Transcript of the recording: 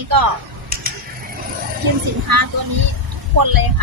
ก็ กินสินค้าตัวนี้ทุกคนเลยค่ะ